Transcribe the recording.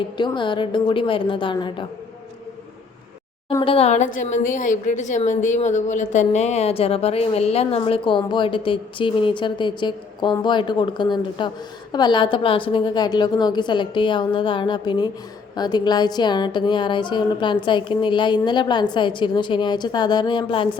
വൈറ്റും റെഡും കൂടി വരുന്നതാണ് കേട്ടോ. നമ്മുടെ നാടൻ ജമന്തി, ഹൈബ്രിഡ് ജമന്തിയും അതുപോലെ തന്നെ ജറബറയും എല്ലാം നമ്മൾ കോംബോ ആയിട്ട് തെച്ചി, മിനിച്ചർ തെച്ചി കോംബോ ആയിട്ട് കൊടുക്കുന്നുണ്ട് കേട്ടോ. അപ്പോൾ അല്ലാത്ത പ്ലാന്റ്സ് നിങ്ങൾക്ക് കാറ്റലോഗ് നോക്കി സെലക്ട് ചെയ്യാവുന്നതാണ്. അപ്പോൾ ഇനി തിങ്കളാഴ്ചയാണ് കേട്ടോ, ഞായറാഴ്ച കൊണ്ട് പ്ലാന്റ്സ് അയക്കുന്നില്ല. ഇന്നലെ പ്ലാന്റ്സ് അയച്ചിരുന്നു. ശനിയാഴ്ച സാധാരണ ഞാൻ പ്ലാന്റ്സ്.